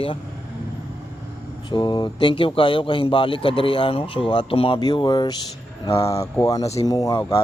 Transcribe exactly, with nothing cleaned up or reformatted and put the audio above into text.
So thank you kayo kay balik ka diri ano. So atong mga viewers, uh, kuha na si Muha.